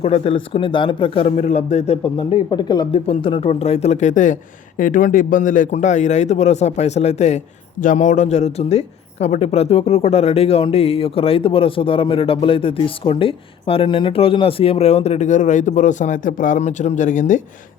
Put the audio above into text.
కూడా తెలుసుకుని దాని ప్రకారం మీరు లబ్ధి అయితే పొందండి. ఇప్పటికే లబ్ధి పొందుతున్నటువంటి రైతులకైతే ఎటువంటి ఇబ్బంది లేకుండా ఈ రైతు భరోసా పైసలు అయితే జమ అవడం జరుగుతుంది. కాబట్టి ప్రతి ఒక్కరు కూడా రెడీగా ఉండి ఈ యొక్క రైతు భరోసా ద్వారా మీరు డబ్బులు అయితే తీసుకోండి. మరి నిన్నటి రోజున సీఎం రేవంత్ రెడ్డి గారు రైతు భరోసాను అయితే ప్రారంభించడం జరిగింది.